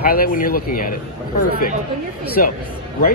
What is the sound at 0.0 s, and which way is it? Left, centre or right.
Speech, left.